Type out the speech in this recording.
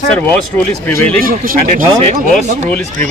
Sir, worst rule is prevailing and it's worst rule is prevailing.